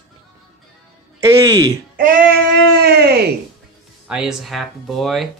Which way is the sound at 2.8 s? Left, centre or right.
Right.